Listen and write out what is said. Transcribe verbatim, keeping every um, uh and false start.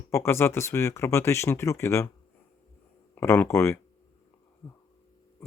Показати свої акробатичні трюки, да? Ранкові.